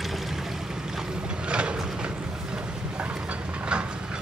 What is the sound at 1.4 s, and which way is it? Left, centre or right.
Vehicle, right.